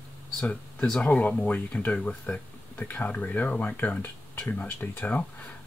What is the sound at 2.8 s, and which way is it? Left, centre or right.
Speech, left.